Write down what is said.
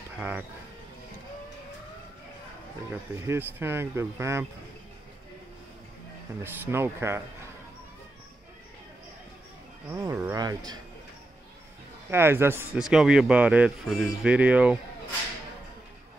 Pack. They got the His Tank, the Vamp, and the Snowcat. All right, guys, that's gonna be about it for this video.